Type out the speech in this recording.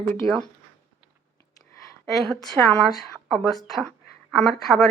Video. এই হচ্ছে আমার অবস্থা। আমার খাবার।